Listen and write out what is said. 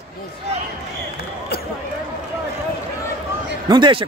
Não deixa.